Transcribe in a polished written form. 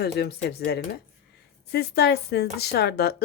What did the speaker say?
Közlüyorum sebzelerimi. Siz isterseniz dışarıda.